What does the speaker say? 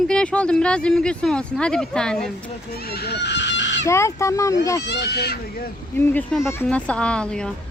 Güneş oldum, biraz Ümmü Gülsüm olsun. Hadi bir tanem. Gel tamam gel. Sıra sende gel. Ümmü Gülsüm'e bakın nasıl ağlıyor.